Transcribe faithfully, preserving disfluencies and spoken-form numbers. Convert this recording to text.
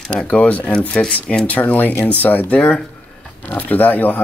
That goes and fits internally inside there. After that, you'll have